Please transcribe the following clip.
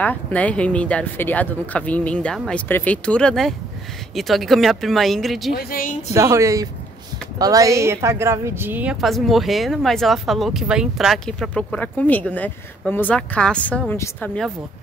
Né? Emendar o feriado, nunca vim emendar, mas prefeitura, né? E tô aqui com a minha prima Ingrid. Oi, gente. Dá oi aí. Fala aí, tá gravidinha, quase morrendo, mas ela falou que vai entrar aqui pra procurar comigo, né? Vamos à caça onde está minha avó.